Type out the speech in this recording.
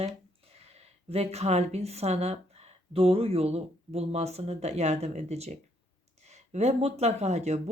Ve kalbin sana doğru yolu bulmasını da yardım edecek. Ve mutlaka diyor.